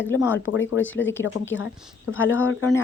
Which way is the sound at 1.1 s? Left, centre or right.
Centre.